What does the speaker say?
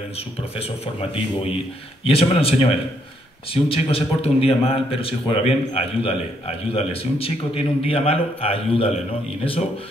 En su proceso formativo y eso me lo enseñó él. Si un chico se porta un día mal, pero si juega bien, ayúdale, ayúdale. Si un chico tiene un día malo, ayúdale, ¿no? Y en eso.